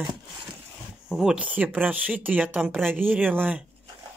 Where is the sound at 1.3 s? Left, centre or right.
Right.